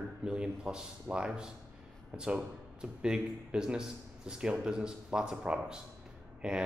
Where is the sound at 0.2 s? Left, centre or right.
Centre.